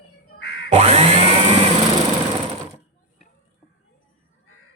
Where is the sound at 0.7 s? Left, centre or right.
Right.